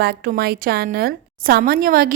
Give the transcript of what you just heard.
Back to my channel. ಸಾಮಾನ್ಯವಾಗಿ.